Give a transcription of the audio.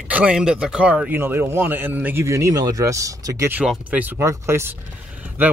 Claim that the car, you know, they don't want it, and they give you an email address to get you off Facebook Marketplace. That